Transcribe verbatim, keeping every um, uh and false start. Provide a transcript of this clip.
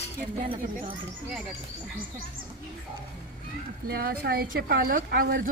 आपल्या शाळेचे पालक आवर्जून.